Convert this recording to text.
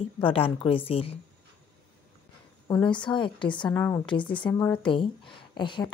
প্ৰদান কৰিছিল। 1931 চনৰ 29 ডিচেম্বৰতেই এখেতৰ।